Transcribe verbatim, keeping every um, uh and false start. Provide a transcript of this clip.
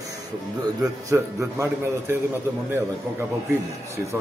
Duhet duhet marrim edhe të hedhim atë monedhën, koka popin, si thonë.